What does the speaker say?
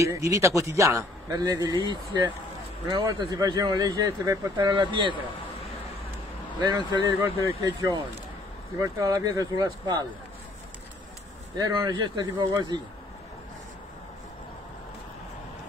Di vita quotidiana. Per l'edilizia, una volta si facevano le ceste per portare la pietra. Lei non se le ricorda perché è giovane. Si portava la pietra sulla spalla. Era una cesta tipo così.